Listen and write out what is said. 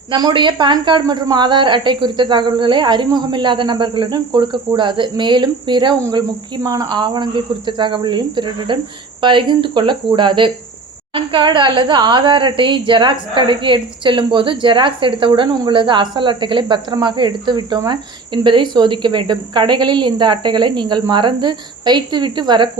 நம்முடைய PAN card மற்றும் ஆதார் அட்டை குறித்த தகவல்களை அறிமுகமில்லாத நபர்களிடம் கொடுக்கக்கூடாது. மேலும் பிற உங்கள் முக்கியமான ஆவணங்கள் குறித்த தகவல்களையும் பிறரிடம் பகிர்ந்து கொள்ளக்கூடாது. பான் கார்டு அல்லது ஆதார் அட்டையை ஜெராக்ஸ் கடைக்கு எடுத்துச் செல்லும் போது ஜெராக்ஸ் எடுத்தவுடன் உங்களது அசல் அட்டைகளை பத்திரமாக எடுத்து விட்டோமா என்பதை சோதிக்க வேண்டும். கடைகளில் இந்த அட்டைகளை நீங்கள் மறந்து வைத்துவிட்டு வர.